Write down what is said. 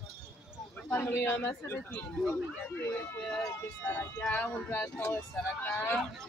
Cuando mi mamá se retire, ya que ella pueda de que estar allá un rato, estar acá.